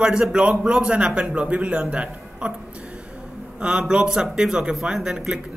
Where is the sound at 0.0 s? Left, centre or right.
Centre.